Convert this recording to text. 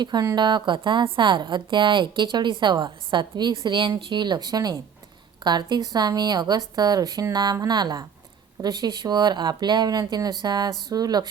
खंड कथासार अध्याय 41वा. सात्विक स्त्रियांची लक्षणे. कार्तिक स्वामी अगस्त्य ऋषींना म्हणाला, ऋषीश्वर, आपल्या विनंतीनुसार सुलक्षणा.